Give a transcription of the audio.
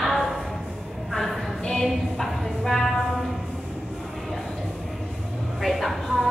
Out, hands come in, back goes round. Good. Create that palm.